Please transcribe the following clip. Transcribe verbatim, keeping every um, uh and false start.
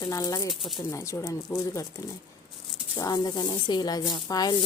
నల్లగా అయిపోతున్నాయి చూడండి, బూజు కడుతున్నాయి. సో అందుకనేసి ఇలా పాయలు.